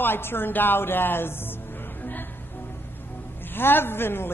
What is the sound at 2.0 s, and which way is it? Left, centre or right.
Music, left.